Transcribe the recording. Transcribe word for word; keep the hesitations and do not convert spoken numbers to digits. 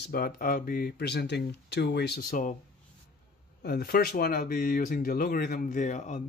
But I'll be presenting two ways to solve. Uh, the first one, I'll be using the logarithm of the, uh,